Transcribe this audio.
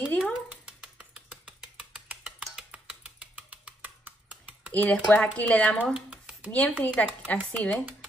Dijo. Y después aquí le damos bien finita, así, ¿ves?